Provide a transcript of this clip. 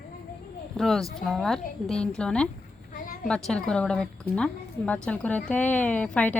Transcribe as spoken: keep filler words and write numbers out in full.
Rose flower, దీంట్లోనే బచ్చల కూర కూడా పెట్టుకున్నా. బచ్చల కూర అయితే ఫైవ్.